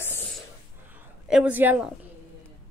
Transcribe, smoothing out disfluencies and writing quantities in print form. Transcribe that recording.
It was yellow.